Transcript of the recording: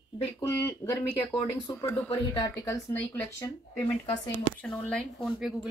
बिल्कुल गर्मी के according super duper hit articles, नई कलेक्शन। पेमेंट का same option online, PhonePe, Google.